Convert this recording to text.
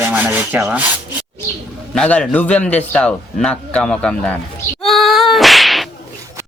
ఏమన్నా తెచ్చావా? నగలు నువ్వేం తెస్తావు నక్క ముఖం దాని.